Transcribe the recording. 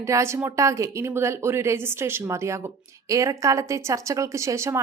രാജ്യമൊട്ടാകെ ഇനി മുതൽ ഒരു രജിസ്ട്രേഷൻ മതിയാകും. ഏറെക്കാലത്തെ ചർച്ചകൾക്ക് ശേഷമാണ്.